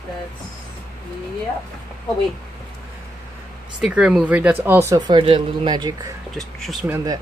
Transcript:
That's, yep. Oh wait. Sticker remover, that's also for the Little Magic. Just trust me on that.